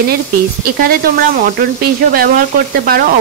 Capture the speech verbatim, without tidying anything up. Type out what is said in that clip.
Piece. এখানে তোমরা mutton পিসও ব্যবহার করতে পারো।